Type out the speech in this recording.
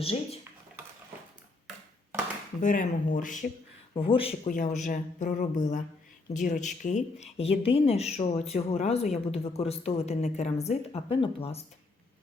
Лежить. Беремо горщик. В горщику я вже проробила дірочки. Єдине, що цього разу я буду використовувати не керамзит, а пенопласт.